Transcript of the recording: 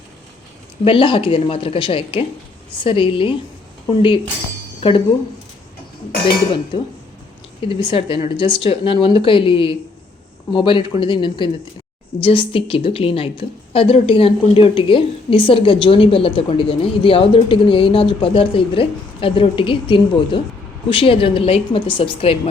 ಬೆಲ್ಲ ಹಾಕಿದ್ದೇನೆ ಮಾತ್ರ ಕಷಾಯಕ್ಕೆ. ಸರಿ, ಇಲ್ಲಿ ಪುಂಡಿ ಕಡುಬು ಬೆಂದು ಬಂತು. ಇದು ಬಿಸಾಡ್ತೇನೆ ನೋಡಿ. ಜಸ್ಟ್ ನಾನು ಒಂದು ಕೈಲಿ ಮೊಬೈಲ್ ಇಟ್ಕೊಂಡಿದ್ದೆ, ಇನ್ನೊಂದು ಕೈಯಿಂದ ಜಸ್ಟ್ ತಿಕ್ಕಿದ್ದು ಕ್ಲೀನ್ ಆಯಿತು. ಅದರೊಟ್ಟಿಗೆ ನಾನು ಪುಂಡಿಯೊಟ್ಟಿಗೆ ನಿಸರ್ಗ ಜೋನಿ ಬೆಲ್ಲ ತಗೊಂಡಿದ್ದೇನೆ. ಇದು ಯಾವುದರೊಟ್ಟಿಗೆ ಏನಾದರೂ ಪದಾರ್ಥ ಇದ್ದರೆ ಅದರೊಟ್ಟಿಗೆ ತಿನ್ಬೋದು. ಖುಷಿಯಾದರೆ ಒಂದು ಲೈಕ್ ಮತ್ತು ಸಬ್ಸ್ಕ್ರೈಬ್ ಮಾಡಿ.